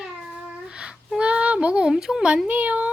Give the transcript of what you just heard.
우와, 뭐가 엄청 많네요.